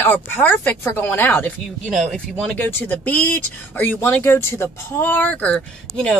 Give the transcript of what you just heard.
Are perfect for going out. If you want to go to the beach or you want to go to the park or, you know,